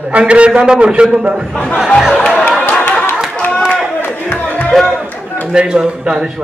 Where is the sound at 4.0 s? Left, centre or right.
Left.